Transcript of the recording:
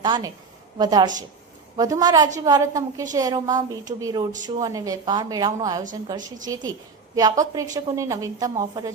વધારશે. વધુમાં, રાજ્ય ભારતના મુખ્ય શહેરોમાં B2B road show અને વેપાર મેળાઓનું આયોજન કરશે, જેથી વ્યાપક પ્રેક્ષકોને નવીનતમ ઓફર.